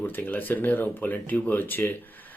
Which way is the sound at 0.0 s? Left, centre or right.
Left.